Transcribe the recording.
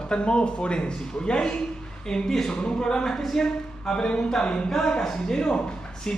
Está en modo forénsico. Y ahí empiezo con un programa especial a preguntarle en cada casillero si